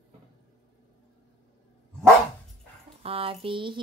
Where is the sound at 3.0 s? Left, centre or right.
Right.